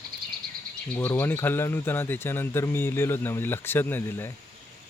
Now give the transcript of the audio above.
गोरवानी खाल्ला नव्हता ना, त्याच्यानंतर मी इलेलोच नाही, म्हणजे लक्षात नाही दिलं आहे.